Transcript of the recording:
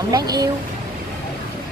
Đáng yêu.